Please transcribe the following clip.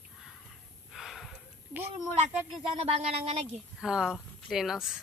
গোল মুল আছে কি জানা ভাঙ্গা টাঙ্গা নাকি? হ্যাঁ, প্লেন আছে।